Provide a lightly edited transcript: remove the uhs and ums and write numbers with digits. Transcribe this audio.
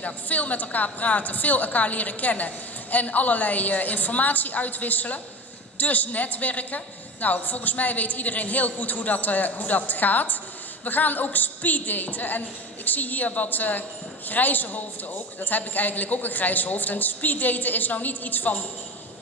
Veel met elkaar praten, veel elkaar leren kennen en allerlei informatie uitwisselen. Dus netwerken. Nou, volgens mij weet iedereen heel goed hoe dat gaat. We gaan ook speeddaten en ik zie hier wat grijze hoofden ook. Dat heb ik eigenlijk ook, een grijs hoofd. En speeddaten is nou niet iets van